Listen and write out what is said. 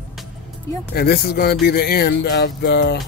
Yep. And this is going to be the end of the